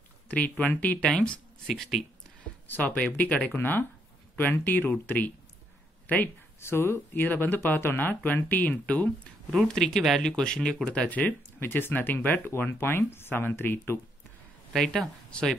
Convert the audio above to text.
320 times 60. So அப்போ எப்படி கிடைக்கும்னா 20 root 3, right? So இதில் வந்து பார்த்தோன்னா 20 இன்டூ ரூட் 3க்கு வேல்யூ கொஷின்லேயே கொடுத்தாச்சு, which is nothing but 1.732, ரைட்டா? ஸோ.